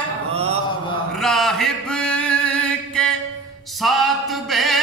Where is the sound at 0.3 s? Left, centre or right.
Centre.